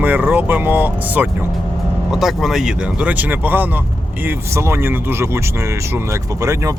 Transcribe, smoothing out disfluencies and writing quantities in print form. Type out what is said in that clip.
Ми робимо сотню. Отак вона їде. До речі, непогано. І в салоні не дуже гучно і шумно, як в попередньому.